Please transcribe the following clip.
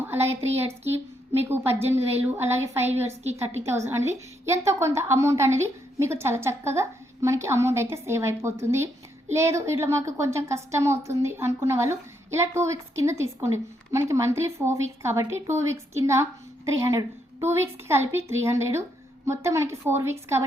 అలాగే 3 ఇయర్స్కి మీకు 18,000, అలాగే 5 ఇయర్స్కి 30,000 అనేది ఎంతో కొంత అమౌంట్ అనేది మీకు చాలా చక్కగా మనకి అమౌంట్ అయితే సేవ్ అయిపోతుంది. లేదు, ఇట్లా మాకు కొంచెం కష్టం అవుతుంది అనుకున్న వాళ్ళు ఇలా 2 వీక్స్ కింద తీసుకోండి. మనకి మంత్లీ 4 వీక్స్ కాబట్టి 2 వీక్స్ కింద 300, 2 వీక్స్కి కలిపి 300, మొత్తం మనకి 4 వీక్స్ కాబట్టి.